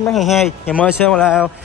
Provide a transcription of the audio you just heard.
Bán 22 ngày mai sẽ là.